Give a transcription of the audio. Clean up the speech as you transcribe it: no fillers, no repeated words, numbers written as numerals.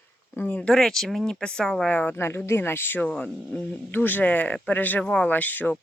До речі, мені писала одна людина, що дуже переживала, що